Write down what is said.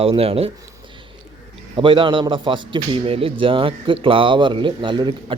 ആവുന്നതാണ്. അപ്പോൾ ഇതാണ് നമ്മുടെ ഫസ്റ്റ് ഫീമെയിൽ ജാക്ക് ക്ലാവറിൽ നല്ലൊരു.